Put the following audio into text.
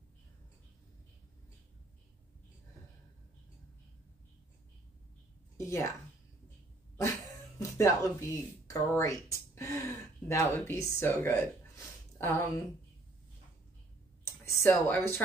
Yeah. That would be great. That would be so good. So I was trying.